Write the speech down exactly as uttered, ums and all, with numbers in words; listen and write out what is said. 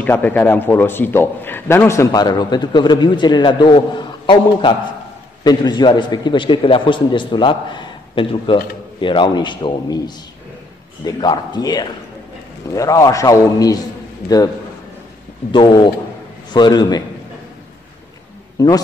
Pe care am folosit-o. Dar nu o să-mi pară rău, pentru că vrăbiuțele la două au mâncat pentru ziua respectivă și cred că le-a fost îndestulat, pentru că erau niște omizi de cartier. Nu erau așa omizi de două fărâme. Nu o